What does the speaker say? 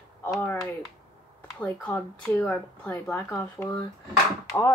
Or I play COD 2, or I play Black Ops 1, or